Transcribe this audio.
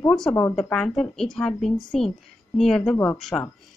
Reports about the panther, it had been seen near the workshop.